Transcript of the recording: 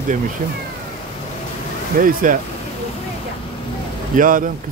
Demişim. Neyse. Yarın.